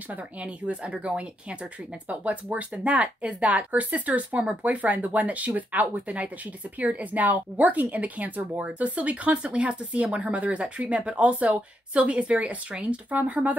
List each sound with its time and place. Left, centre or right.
0.1 s speech: right